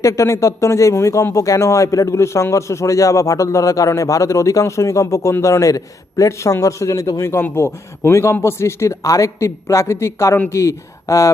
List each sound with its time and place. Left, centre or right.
0.0 s speech: left